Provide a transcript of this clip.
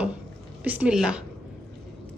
বিসমিল্লাহ।